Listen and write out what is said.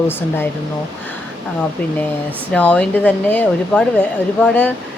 ഉണ്ടായിരുന്നു. പിന്നെ സ്നോവിന്റെ തന്നെ ഒരുപാട് ഒരുപാട്.